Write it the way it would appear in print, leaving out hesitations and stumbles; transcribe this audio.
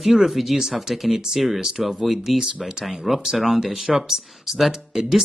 Few refugees have taken it serious to avoid this by tying ropes around their shops so that a